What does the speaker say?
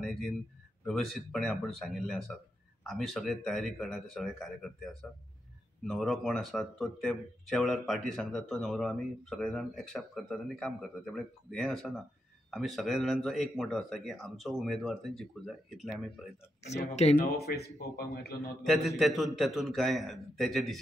राणेजीन वेवस्थीतपणे आपूण सांगिल्लें आसात. आमी सगळे तयारी करणारे सगळे कार्यकर्ते आसात. न्हवरो कोण आसा तो ते ज्या वेळार पार्टी सांगता तो न्हवरो आमी सगळे जाण एक्सेप्ट करतात आनी काम करतात. त्यामुळे हें आसना, आमी सगळे जाणांचो एक मोटो आसा की आमचो उमेदवार थंय जिखूं जाय, इतलें आमी पळयतात. नवो फेस पळोवपाक मेळटलो नॉर्थ. तेतून कांय तेचे.